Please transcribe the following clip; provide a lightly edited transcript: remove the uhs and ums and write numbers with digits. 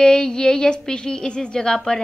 ये स्पीशी इस जगह पर।